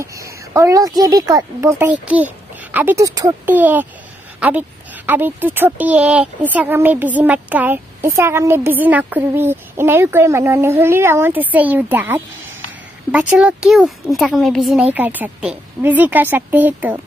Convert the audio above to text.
और लोग ये भी बोलता है कि अभी तू छोटी है, अभी तू छोटी है, Instagram में busy मत कर, Instagram में busy na kuribi, ena bi koi manu khan. Hoile bi I want to say you that बच्चे लोग क्यों Instagram में busy नहीं कर सकते? Busy कर सकते हैं तो।